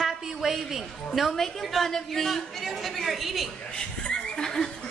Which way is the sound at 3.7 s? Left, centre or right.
Centre.